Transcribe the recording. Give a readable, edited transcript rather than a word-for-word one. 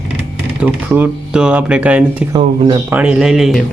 તો ફ્રૂટ તો આપણે કાંઈ નથી ખાવું, પણ પાણી લઈ લઈએ.